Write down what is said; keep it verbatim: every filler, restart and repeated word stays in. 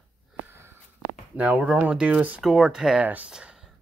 Now we're gonna do a score test.